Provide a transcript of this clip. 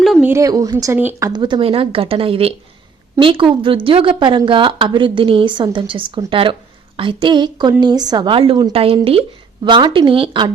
మీరే ఊహించని అద్భుతమైన ఘటన ఇది. మీకు ఉద్యోగపరంగా అభివృద్ధిని సొంతం చేసుకుంటారు. అయితే కొన్ని సవాళ్లు ఉంటాయండి. వాటిని.